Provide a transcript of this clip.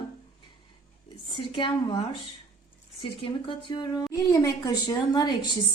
Sirkem var. Sirkemi katıyorum. 1 yemek kaşığı nar ekşisi.